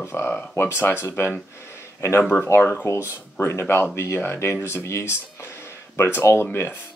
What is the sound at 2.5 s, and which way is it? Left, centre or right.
Speech, left.